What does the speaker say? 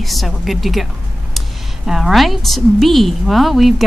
So we're good to go. All right, B. Well, we've